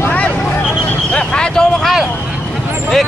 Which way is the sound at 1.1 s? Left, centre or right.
Centre.